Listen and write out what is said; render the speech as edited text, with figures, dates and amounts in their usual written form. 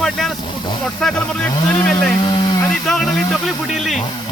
फाटल्यान मोटरसायकल मारून एक चली मेल्लें आनी दोग जाणांली तकली फुटिल्ली.